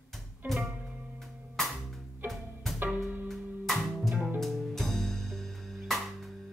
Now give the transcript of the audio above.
(no speech)